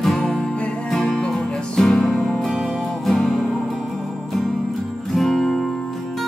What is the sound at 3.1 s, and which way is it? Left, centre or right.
Music, centre.